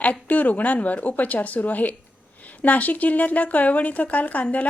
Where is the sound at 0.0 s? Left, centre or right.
Left.